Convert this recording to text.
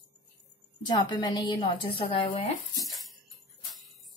जहाँ पे मैंने ये नॉचेस लगाए हुए हैं।